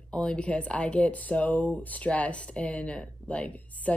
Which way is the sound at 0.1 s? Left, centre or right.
Left.